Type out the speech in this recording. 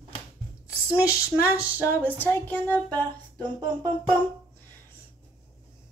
Smish smash, I was taking a bath. Dum bum bum bum.